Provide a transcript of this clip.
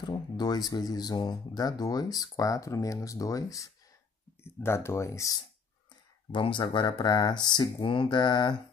2 vezes 1 dá 2, 4 menos 2 dá 2. Vamos agora para a segunda.